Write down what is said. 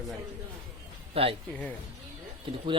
আর কি। তাই? হ্যাঁ। কিন্তু পুরো।